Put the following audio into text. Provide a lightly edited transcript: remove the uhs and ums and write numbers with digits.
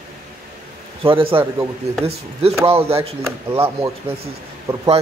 So I decided to go with this. This rod is actually a lot more expensive for the price.